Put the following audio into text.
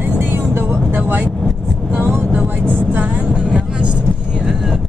Hindi yung the white, no, the white stand. It has to be.